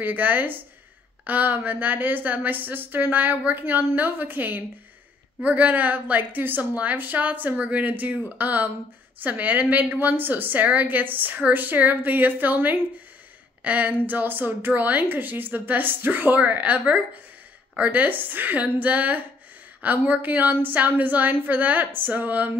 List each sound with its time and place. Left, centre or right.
0.0 s a woman's voice: right